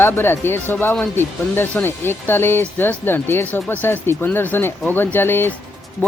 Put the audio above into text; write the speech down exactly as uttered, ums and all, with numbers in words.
બાબરા તેરસો બાવનથી પંદરસો ને એકતાલીસ, જસદણ તેરસો પચાસથી પંદરસો ને ઓગણચાલીસ.